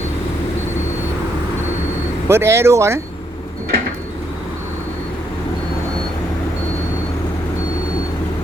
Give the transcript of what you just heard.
เปิดแอร์ดูก่อนนะ